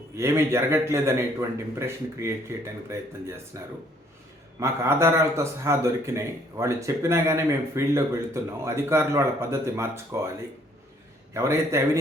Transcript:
ఏమీ జరగట్లేదు అనేటువంటి ఇంప్రెషన్ క్రియేట్ చేయడానికి ప్రయత్నం చేస్తున్నారు. మాకు ఆధారాలతో సహా దొరికినాయి. వాళ్ళు చెప్పినా కానీ మేము ఫీల్డ్లోకి వెళుతున్నాం. అధికారులు వాళ్ళ పద్ధతి మార్చుకోవాలి. ఎవరైతే అవినీతి